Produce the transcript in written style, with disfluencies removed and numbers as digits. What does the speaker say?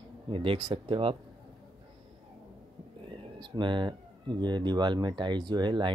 ये देख सकते हो आप, इसमें ये दीवार में टाइल्स जो है लाइन।